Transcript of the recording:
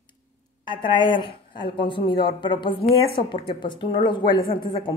atraer al consumidor, pero pues ni eso, porque pues tú no los hueles antes de comprar.